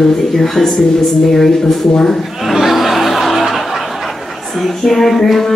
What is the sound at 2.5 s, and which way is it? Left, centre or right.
Chuckle, centre.